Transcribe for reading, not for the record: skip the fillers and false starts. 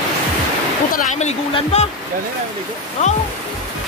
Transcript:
Puta na, maligunan ba? Gani na maligo. Oo.